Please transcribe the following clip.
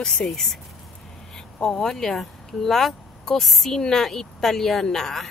Vocês. Olha, La Cucina Italiana.